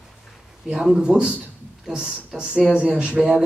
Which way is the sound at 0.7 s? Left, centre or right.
Centre.